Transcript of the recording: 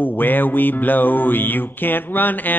Where we blow, you can't run and.